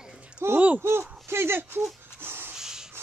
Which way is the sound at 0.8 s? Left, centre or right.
Right.